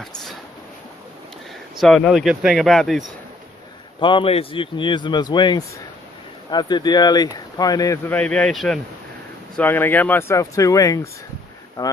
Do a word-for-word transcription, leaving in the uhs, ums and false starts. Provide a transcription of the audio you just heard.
So another good thing about these palm leaves, you can use them as wings, as did the early pioneers of aviation. So I'm gonna get myself two wings.